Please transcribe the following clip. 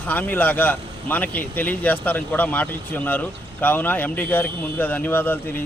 హామీలాగా మనకి తెలియజేస్తారని కూడా మాట ఇచ్చి ఉన్నారు. కావున ఎండి గారికి ముందుగా ధన్యవాదాలు.